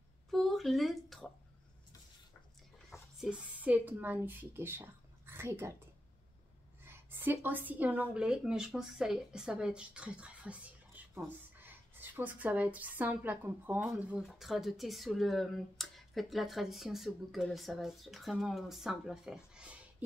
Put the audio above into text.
Pour le 3, c'est cette magnifique écharpe. Regardez. C'est aussi en anglais, mais je pense que ça va être très très facile, je pense. Je pense que ça va être simple à comprendre. Vous traduisez faites la traduction sur Google, ça va être vraiment simple à faire.